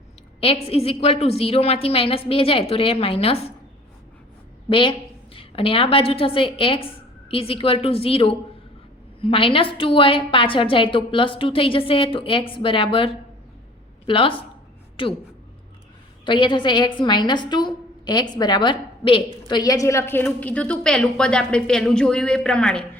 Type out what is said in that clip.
X is equal to ઝીરોમાંથી -2 જાય તો રહે -2. અને આ બાજુ થશે x is equal to 0, -2 હોય, પાછળ જાય તો +2 થઈ જશે, તો એક્સ બરાબર +2. તો અહીંયા થશે x -2, x બરાબર 2. તો અહીંયા જે લખેલું કીધું હતું, પહેલું પદ આપણે પહેલું જોયું એ પ્રમાણે.